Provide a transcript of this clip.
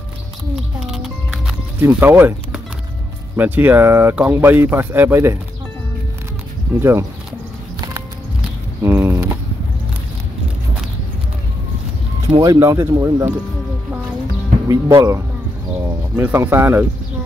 ជិះម៉ូតូឯងមិនជិះកង់3 Pass App អីទេអញ្ចឹងអឺឈ្មោះអីម្ដងទៀតឈ្មោះអីម្ដងទៀតវិបុលអូមានសង្សារនៅ?